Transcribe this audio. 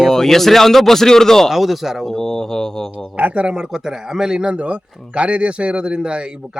ಹೆಸರು ಯಾವ್ದು ಬಸ್ರಿ ಇವ್ರದ್ದು? ಹೌದು ಸರ್, ಹೌದು. ಓಹೋ. ಆ ತರ ಮಾಡ್ಕೋತಾರೆ. ಆಮೇಲೆ ಇನ್ನೊಂದು, ಕಾರ್ಯದೇಶ ಇರೋದ್ರಿಂದ.